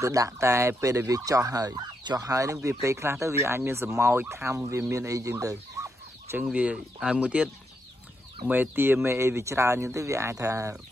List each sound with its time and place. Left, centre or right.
0.0 s fowl: right
2.8 s speech: right
6.3 s speech: centre
8.5 s speech: right
9.9 s fowl: right